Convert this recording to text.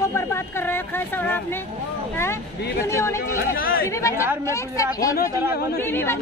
को बर्बाद कर रखा है सब आपने, हैं? क्यों नहीं होने चाहिए? बीवी बच्चे होना चाहिए, होना चाहिए।